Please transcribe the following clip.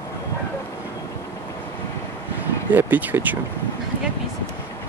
Я пить хочу. Я писать.